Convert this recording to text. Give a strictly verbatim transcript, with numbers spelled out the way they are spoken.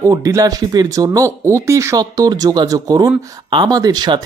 ও ডিলারশিপের জন্য অতি সত্বর যোগাযোগ করুন আমাদের সাথে।